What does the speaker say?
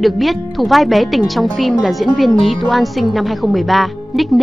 Được biết, thủ vai bé Tình trong phim là diễn viên Nhí Tú An sinh năm 2013, nickname.